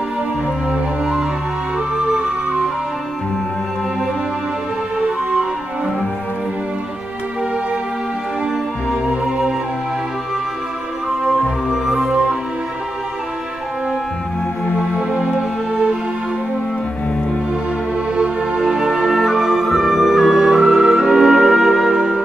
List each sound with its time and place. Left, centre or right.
0.7 s music: centre
9.0 s music: right
11.7 s music: centre
15.0 s music: centre
17.9 s music: centre
18.6 s music: centre